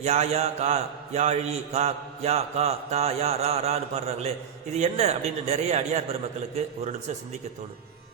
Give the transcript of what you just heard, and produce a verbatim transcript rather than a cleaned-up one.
யா யா கா யாழி கா யா கா தா யா ரா ரான்னு பாடுறாங்களே, இது என்ன அப்படின்னு நிறைய அடியார் பெருமக்களுக்கு ஒரு நிமிஷம் சிந்திக்க தோணும்.